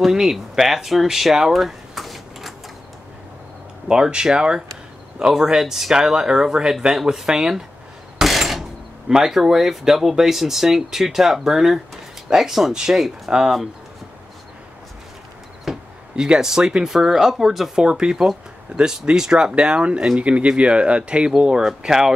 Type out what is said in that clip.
Need bathroom, shower, large shower, overhead skylight or overhead vent with fan, microwave, double basin sink, two top burner. Excellent shape. You've got sleeping for upwards of 4 people. These drop down and you can give you a table or a couch.